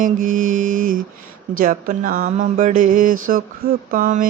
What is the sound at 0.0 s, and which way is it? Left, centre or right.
Mantra, right.